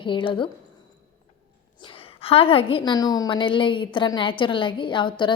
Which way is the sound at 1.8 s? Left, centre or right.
Left.